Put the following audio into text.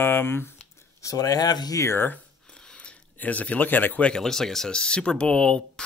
So what I have here is, if you look at it quick, it looks like it says Super Bowl.